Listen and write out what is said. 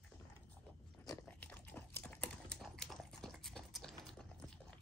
(no speech)